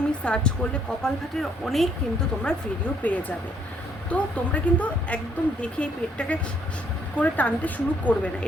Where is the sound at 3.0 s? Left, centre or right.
Left.